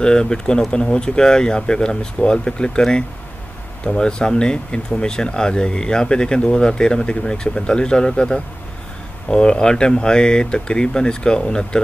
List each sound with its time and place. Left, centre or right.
0.0 s speech: centre